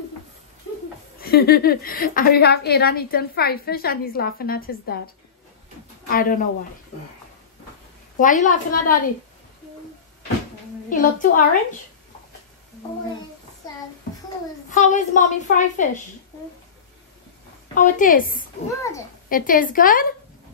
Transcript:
And we have Aidan eating fried fish and he's laughing at his dad. I don't know why. Why are you laughing at daddy? He looked too orange? How is mommy fried fish? How it is? Good. It is good?